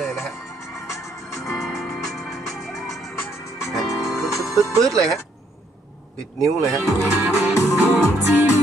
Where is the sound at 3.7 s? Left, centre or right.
Centre.